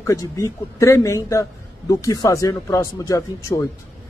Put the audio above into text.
De bico tremenda do que fazer no próximo dia 28.